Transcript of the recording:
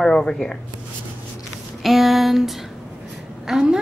Over here. And I'm not